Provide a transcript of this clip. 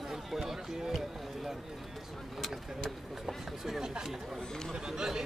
Él pone el pie adelante. Eso lo elegí.